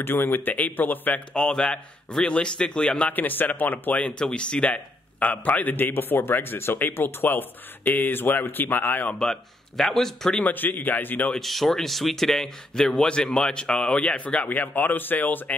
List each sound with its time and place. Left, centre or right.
0.0 s speech: left
0.6 s a man's voice: left
1.3 s a man's voice: centre
3.1 s a man's voice: left
4.2 s a man's voice: centre; by 9.1 s left
9.2 s speech: centre
10.4 s a man's voice: left
11.3 s a man's voice: centre; by 15.5 s left